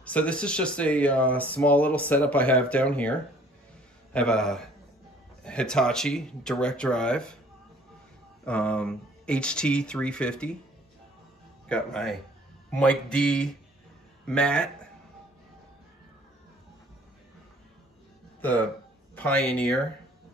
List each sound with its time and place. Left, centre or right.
0.0 s speech: centre
8.5 s speech: centre
11.7 s speech: centre
18.4 s speech: centre